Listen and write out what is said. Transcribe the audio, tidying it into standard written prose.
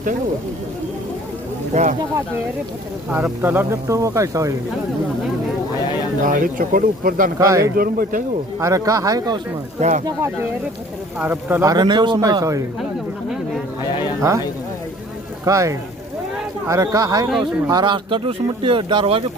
क्या? अरे तालाब देखते वो कैसा है? गाड़ी चौकट ऊपर दनका है, जोर में बैठेगा वो। अरे का है का उसमें? क्या? अरे तालाब अरे नहीं उसमें। कैसा है? हाँ, काय? अरे का है का उसमें? अरे रास्ता तो उसमें दरवाजे।